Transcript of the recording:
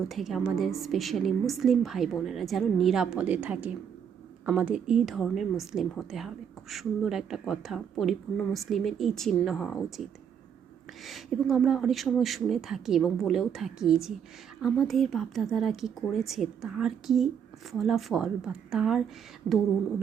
থেকে আমাদের স্পেশালি মুসলিম ভাই বোনেরা যেন নিরাপদে থাকে, আমাদের এই ধরনের মুসলিম হতে হবে। খুব সুন্দর একটা কথা, পরিপূর্ণ মুসলিমের এই চিহ্ন হওয়া উচিত। এবং আমরা অনেক সময় শুনে থাকি এবং বলেও থাকি যে আমাদের বাপদাদারা কি করেছে তার কি ফলাফল বা তার দরুন।